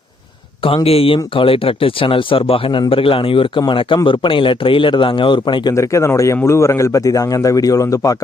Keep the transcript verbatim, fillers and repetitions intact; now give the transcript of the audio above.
காங்கேயம் காலை tractor channel சார்பாக நண்பர்கள் அனைவருக்கும் வணக்கம். விற்பனையில் ட்ரெய்லர் தாங்க விற்பனைக்கு வந்திருக்கு. அதனுடைய முழு விவரங்கள் பற்றி தாங்க அந்த வீடியோவில் வந்து பார்க்க.